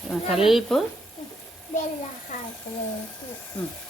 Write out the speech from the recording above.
ಸ್ವಲ್ಪ ಬೆಲ್ಲ ಹಾಕಬೇಕು. ಹ್ಞೂ.